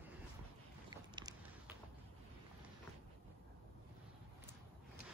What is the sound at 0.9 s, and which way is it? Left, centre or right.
Boat, centre.